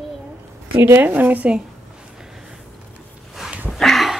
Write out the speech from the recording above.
You did? Let me see.